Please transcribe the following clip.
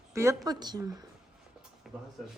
Bir yat bakayım. Daha sert.